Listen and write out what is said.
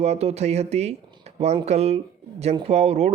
રજૂઆતો થઈ હતી. વાંકલ ઝંખવાવ રોડ.